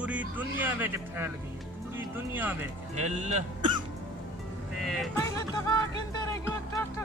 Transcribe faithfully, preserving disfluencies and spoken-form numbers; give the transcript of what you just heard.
पूरी दुनिया विच फैल गई, पूरी दुनिया विच। हिल। ते पहले दवा गिनते रह गए डॉक्टर।